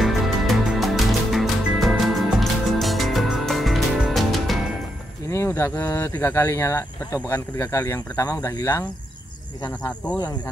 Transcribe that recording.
Ini udah ketiga kalinya lah, percobaan ketiga kali. Yang pertama udah hilang, di sana satu, yang di sana.